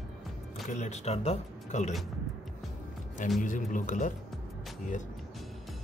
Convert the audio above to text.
Okay, let's start the coloring. I am using blue color here.